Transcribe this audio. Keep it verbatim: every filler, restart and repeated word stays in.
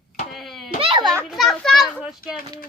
Ee, Merhaba sevgili dostlar, hoş geldiniz.